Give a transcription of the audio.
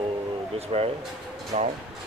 This way now.